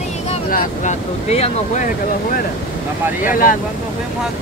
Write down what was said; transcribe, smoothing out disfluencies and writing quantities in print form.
La tu tía no fue, se quedó afuera. La María, cuando fuimos a